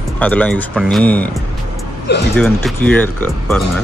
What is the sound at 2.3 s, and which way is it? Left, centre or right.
Speech, centre.